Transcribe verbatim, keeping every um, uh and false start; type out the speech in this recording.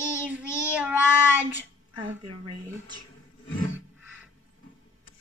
Average. Average.